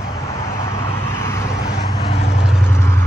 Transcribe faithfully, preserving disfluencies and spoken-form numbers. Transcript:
(no speech)